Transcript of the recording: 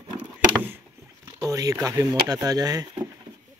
और ये काफ़ी मोटा ताज़ा है।